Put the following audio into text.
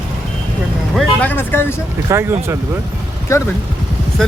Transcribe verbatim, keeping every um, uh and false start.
पण होय, लग्नाचा काय विषय? ते काय घेऊन चाललं बरं? कॅडबरी.